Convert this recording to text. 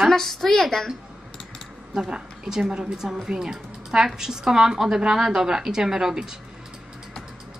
Masz 101. Dobra, idziemy robić zamówienia. Tak, wszystko mam odebrane. Dobra, idziemy robić.